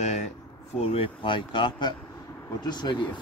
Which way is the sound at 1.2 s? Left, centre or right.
Left.